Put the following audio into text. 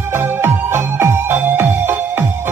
(no speech)